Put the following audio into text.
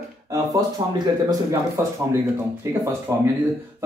First form लिख लेते हैं, मैं सिर्फ यहाँ पे फर्स्ट फॉर्म लिख देता हूँ, ठीक है। फर्स्ट फॉर्म यानी